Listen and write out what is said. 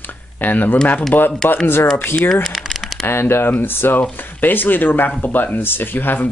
And the remappable buttons are up here. And so basically the remappable buttons, if you haven't